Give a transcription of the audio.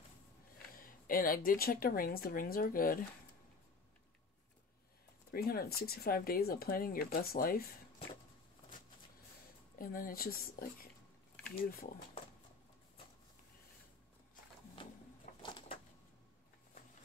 And I did check the rings. The rings are good. 365 days of planning your best life. And then it's just like beautiful.